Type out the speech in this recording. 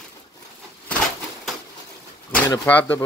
We're gonna pop the